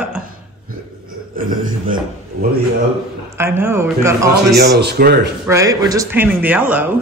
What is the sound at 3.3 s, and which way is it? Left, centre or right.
Speech, centre.